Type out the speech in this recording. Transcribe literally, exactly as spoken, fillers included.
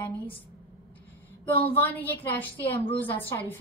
است. به عنوان یک رشتی امروز از شریف.